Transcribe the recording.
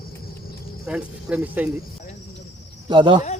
Friends, ఇప్పుడే miss అయింది. దాదా.